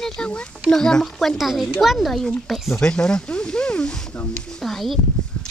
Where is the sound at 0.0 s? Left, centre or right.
Centre.